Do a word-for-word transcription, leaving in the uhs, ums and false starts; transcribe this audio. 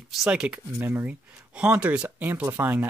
Psychic Memory. Haunters amplifying that.